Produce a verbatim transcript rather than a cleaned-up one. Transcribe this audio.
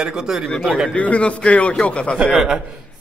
ることよりもとにかく龍之介を評価させよう。